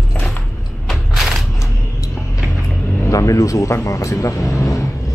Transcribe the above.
Ang dami lusutan mga kasindak.